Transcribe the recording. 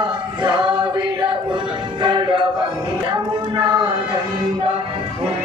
Dravida Utkal Yamuna Ganga.